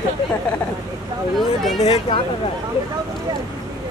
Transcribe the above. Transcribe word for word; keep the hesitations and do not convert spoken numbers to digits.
अरे गधे क्या कर रहा है?